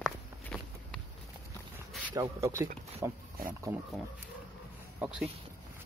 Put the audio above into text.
Ciao Roxy, come, come on, come on, come on. Roxy.